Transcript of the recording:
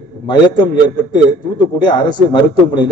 மயக்கம் ஏற்பட்டு தூத்துக்குடி அரசு மருத்துவமனையில்.